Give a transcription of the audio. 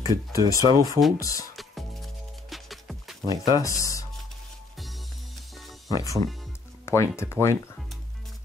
Could do swivel folds like this, like from point to point.